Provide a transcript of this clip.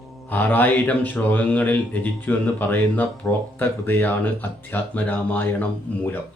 6000 ശ്ലോകങ്ങളിൽ രചിച്ചു എന്ന് പറയുന്ന പ്രോക്തകൃതിയാണ് അധ്യാത്മരാമായണം മൂലം.